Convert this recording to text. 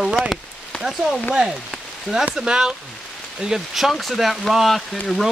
Right, that's all ledge. So that's the mountain. And you have chunks of that rock that